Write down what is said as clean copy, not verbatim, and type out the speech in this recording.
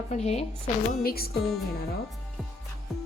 आपण हे सर्व मिक्स करून घेणार आहोत.